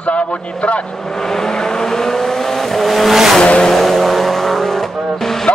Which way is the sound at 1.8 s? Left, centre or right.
Centre.